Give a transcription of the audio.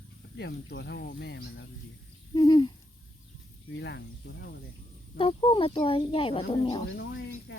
แป๊บเดียวมันตัวเท่าแม่มันแล้วดูดิ วีหลังตัวเท่ากันเลย ตัวผู้มาตัวใหญ่กว่าตัวเมีย ตัวน้อยๆ